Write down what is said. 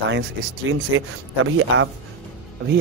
Science stream से, तभी आप।